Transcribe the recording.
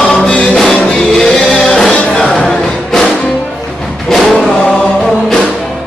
Something in the air tonight. Oh Lord.